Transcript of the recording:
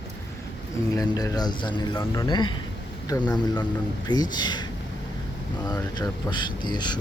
ইংল্যান্ডের রাজধানী লন্ডনে। এটার নাম লন্ডন ব্রিজ। আর এটার পাশে দিয়ে।